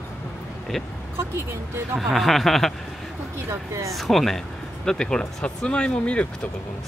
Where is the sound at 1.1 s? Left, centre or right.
Right.